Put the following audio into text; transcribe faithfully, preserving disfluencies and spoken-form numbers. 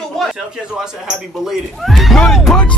What? Tell Kenzo I said happy belated. No, punch.